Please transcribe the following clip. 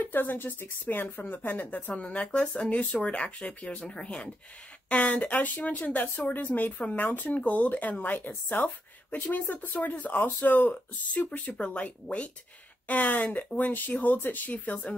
It doesn't just expand from the pendant that's on the necklace. A new sword actually appears in her hand. And as she mentioned, that sword is made from mountain gold and light itself, which means that the sword is also super, super lightweight. And when she holds it, she feels